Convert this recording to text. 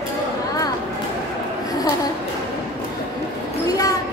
Ah. Kuya.